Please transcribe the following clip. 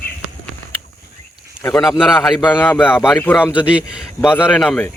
এখন আপনারা হাড়িভাঙা বারুইপুর আম যদি বাজারে নামে,